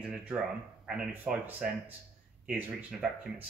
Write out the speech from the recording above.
In a drum, and only 5% is reaching a vacuum.